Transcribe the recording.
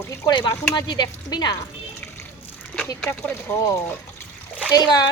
ঠিক করে বাসন মাজি দেখবি না, ঠিকঠাক করে ধর। এইবার।